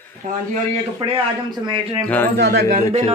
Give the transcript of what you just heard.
हाँ जी, और ये कपड़े आज हम समेट रहे हैं, बहुत ज्यादा गंद।